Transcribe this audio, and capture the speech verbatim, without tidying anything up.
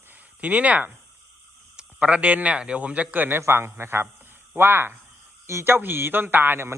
ทีนี้เนี่ย ประเด็นเนี่ยเดี๋ยวผมจะเกริ่นให้ฟังนะครับ ว่า อีเจ้าผีต้นตาลเนี่ยมัน